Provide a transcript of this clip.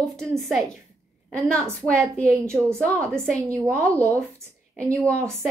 and safe. And that's where the angels are. They're saying you are loved and you are safe.